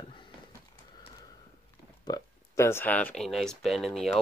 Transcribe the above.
But does have a nice bend in the